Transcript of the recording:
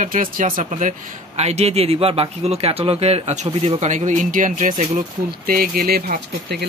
Dress just আপনাদের idea দিয়ে দিব, আর বাকিগুলো ক্যাটালগের ছবি দিব, কারণ এগুলো ইন্ডিয়ান ড্রেস, এগুলো খুলতে গেলে ভাঁজ করতে গেলে।